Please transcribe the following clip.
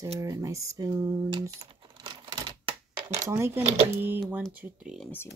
And my spoons. It's only going to be 1, 2, 3. Let me see.